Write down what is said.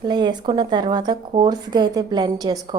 ఇలా వేసుకున్న తర్వాత కోర్స్గా అయితే బ్లెండ్ చేసుకోవాలి.